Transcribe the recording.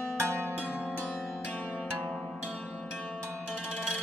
(no speech)